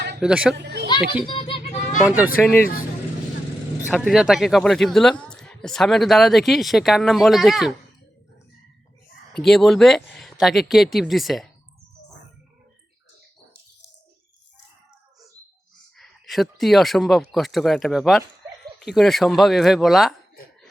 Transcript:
প্রিয় দর্শক, দেখি পঞ্চম শ্রেণীর ছাত্রীরা তাকে কপালে টিপ দিল। সামনে একটু দাঁড়া দেখি সে কার নাম বলে, দেখি গিয়ে বলবে তাকে কে টিপ দিছে। সত্যি অসম্ভব কষ্টকর একটা ব্যাপার, কি করে সম্ভব এভাবে বলা।